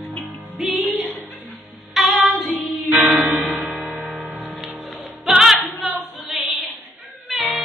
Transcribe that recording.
Me and you. But mostly me.